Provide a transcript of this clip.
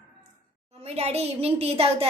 Mummy daddy evening tea తాగుతారు.